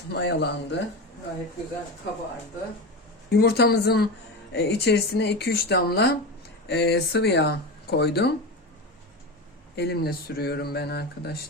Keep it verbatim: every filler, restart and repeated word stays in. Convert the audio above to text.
Mayalandı. Gayet güzel kabardı. Yumurtamızın içerisine iki üç damla sıvı yağ koydum. Elimle sürüyorum ben arkadaşlar.